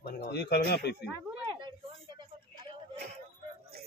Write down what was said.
ये खलगा पैसी।